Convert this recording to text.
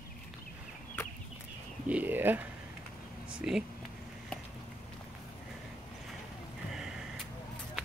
Yeah. See?